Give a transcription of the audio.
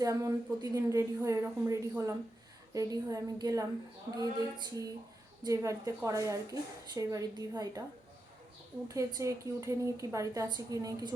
যেমন প্রতিদিন রেডি হয়ে এরকম রেডি হলাম। রেডি হয়ে আমি গেলাম, গিয়ে দেখছি যে বাড়িতে করাই আর কি, সেই বাড়ির দিভাইটা উঠেছে কি উঠেনি, কি বাড়িতে আছে কি নেই কিছু।